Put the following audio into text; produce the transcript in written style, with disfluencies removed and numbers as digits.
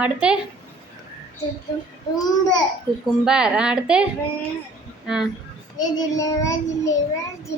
அடுத்து? குக்கும்பர். அடுத்து? ஆ.